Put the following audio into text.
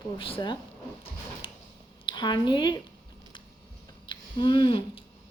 পড়ছে হানির।